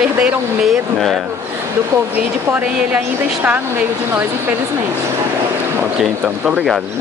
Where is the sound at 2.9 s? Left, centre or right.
Right.